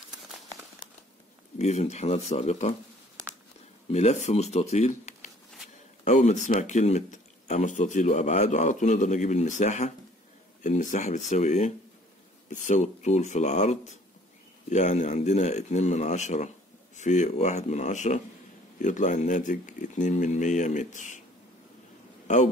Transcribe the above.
جه في امتحانات سابقة. ملف مستطيل، أول ما تسمع كلمة مستطيل وأبعاده على طول نقدر نجيب المساحة. المساحة بتساوي إيه؟ بتساوي الطول في العرض، يعني عندنا 2 من 10 في 1 من 10 يطلع الناتج 2 من 100 متر. أو.